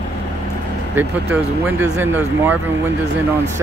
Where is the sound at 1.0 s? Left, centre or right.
Centre.